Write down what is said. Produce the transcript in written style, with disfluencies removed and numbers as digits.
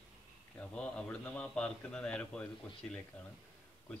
അപ്പോൾ അവിടുന്ന് ആ പാർക്കിൽ നിന്ന് നേരെ പോയത് കൊച്ചിയിലേക്കാണ്.